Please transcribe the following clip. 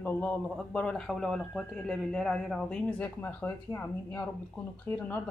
الله، الله أكبر، ولا حول ولا قوة الا بالله العلي العظيم. ازيكم يا اخواتي، عاملين إيه؟ يا رب تكونوا بخير. النهارده.